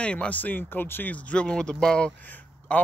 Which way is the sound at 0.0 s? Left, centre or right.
Centre.